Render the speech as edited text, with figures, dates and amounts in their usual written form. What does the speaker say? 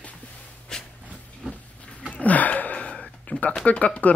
좀 까끌까끌.